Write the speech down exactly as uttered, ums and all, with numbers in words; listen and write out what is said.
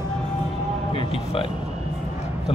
eighty five. तो।